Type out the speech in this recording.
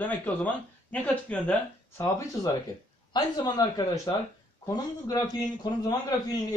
Demek ki o zaman negatif yönde sabit hız hareket. Aynı zamanda arkadaşlar konum zaman grafiğinin.